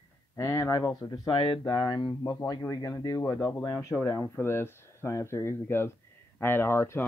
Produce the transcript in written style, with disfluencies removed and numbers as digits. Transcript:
And I've also decided that I'm most likely going to do a double down showdown for this sign-up series because I had a hard time.